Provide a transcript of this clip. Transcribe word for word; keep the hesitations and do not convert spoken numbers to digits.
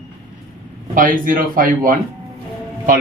Five zero five one.